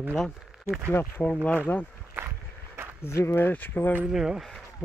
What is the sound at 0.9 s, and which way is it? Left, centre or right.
Speech, left.